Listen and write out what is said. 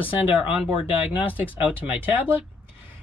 Send our onboard diagnostics out to my tablet.